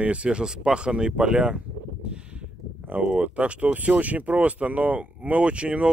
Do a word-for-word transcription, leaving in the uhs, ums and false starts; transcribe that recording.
Свежеспаханные поля. Вот. Так что все очень просто, но мы очень много.